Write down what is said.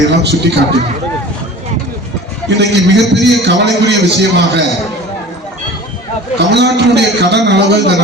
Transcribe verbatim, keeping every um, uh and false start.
எல்லாம் சுட்டிக்காட்டினார். இன்றைக்கு மிகப்பெரிய கவலைக்குரிய விஷயமாக தமிழ்நாட்டினுடைய கடன் அளவு இந்த.